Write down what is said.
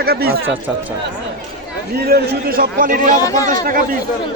আচ্ছা আচ্ছা আচ্ছা। নীলের শুধু সব কোয়ালিটি আছে, 50 টাকা পিস।